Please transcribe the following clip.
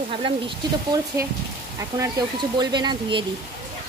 ভাবলাম বৃষ্টি তো পড়ছে, এখন আর কেউ কিছু বলবে না, ধুয়ে দিই।